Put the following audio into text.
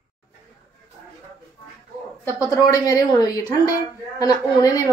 ते पतरोड़े मेरे हून होई गे ठंडे, कन्नै हून इ'नें।